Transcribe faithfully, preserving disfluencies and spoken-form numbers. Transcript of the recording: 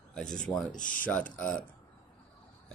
I just want to shut up.